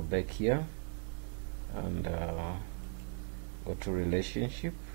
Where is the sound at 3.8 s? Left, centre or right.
Right.